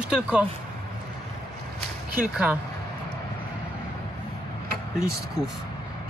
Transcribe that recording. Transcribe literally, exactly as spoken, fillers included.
Już tylko kilka listków.